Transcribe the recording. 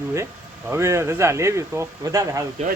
છે. હવે રજા લેવી તો વધારે સારું કહેવાય.